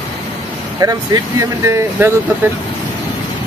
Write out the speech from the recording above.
കാരണം CPM-ന്റെ നേതൃത്വത്തിൽ.